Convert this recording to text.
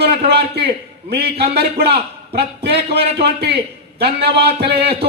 వారికి మీకందరికి కూడా ప్రత్యేకమైనటువంటి ధన్యవాదాలు తెలియజేస్తూ.